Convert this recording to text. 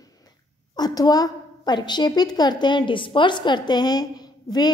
अथवा परिक्षेपित करते हैं, डिस्पर्स करते हैं, वे।